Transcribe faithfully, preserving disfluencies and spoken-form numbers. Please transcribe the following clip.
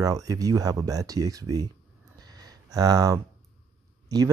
Out if you have a bad T X V. Um, even